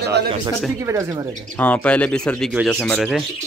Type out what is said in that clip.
कर सकते। सर्दी की वजह से मरे थे। हाँ, पहले भी सर्दी की वजह से मरे थे।